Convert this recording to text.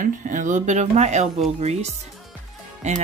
And a little bit of my elbow grease. And